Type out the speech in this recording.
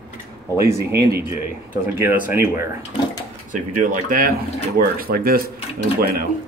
A lazy handy J doesn't get us anywhere. So if you do it like that, it works. Like this, no bueno.